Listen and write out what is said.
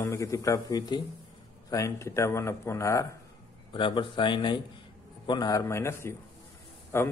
हमें कितनी प्राप्त हुई थी? Sine theta one upon r बराबर sine i upon r minus u। अब।